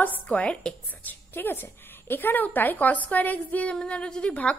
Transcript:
Square x আছে, ঠিক আছে? এখানেও তাই, cos square x দিয়ে আমরা যদি ভাগ